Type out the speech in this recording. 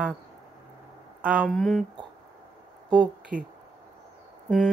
Amukpoke.